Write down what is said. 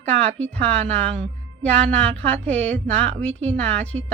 Yamakanabhidhānaṃ, ñāṇāgadena vidhinā jitavā.